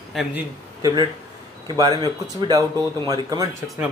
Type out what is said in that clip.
mg tablet के बारे में कुछ भी डाउट हो तो हमारी कमेंट सेक्शन में।